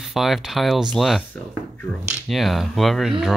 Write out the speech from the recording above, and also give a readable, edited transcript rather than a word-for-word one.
5 tiles left. Self-draw. Yeah, whoever draws.